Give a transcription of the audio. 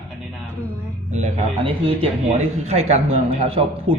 นั่นแหละครับ อันนี้คือเจ็บหัวนี่คือไข้การเมืองนะครับ ชอบพูด